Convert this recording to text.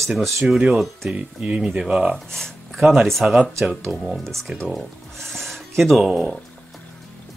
しての収量っていう意味ではかなり下がっちゃうと思うんですけど。